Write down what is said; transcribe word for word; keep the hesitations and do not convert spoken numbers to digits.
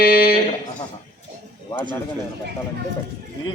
వారిని అడగండి, ఏమైనా పెట్టాలంటే పెట్టండి.